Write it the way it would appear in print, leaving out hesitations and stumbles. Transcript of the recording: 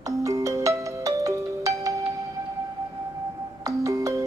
(no speech)